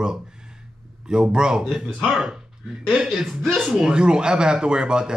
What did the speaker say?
Bro. Yo, bro. If it's her, if it's this one, you don't ever have to worry about that.